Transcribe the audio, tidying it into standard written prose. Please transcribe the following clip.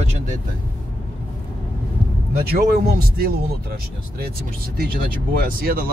Detalj. Znači, ovo je u mom stilu unutrašnjost, recimo što se tiče, znači, boja sjedala.